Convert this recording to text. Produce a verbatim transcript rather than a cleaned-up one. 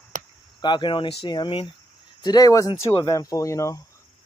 God can only see. I mean, today wasn't too eventful, you know.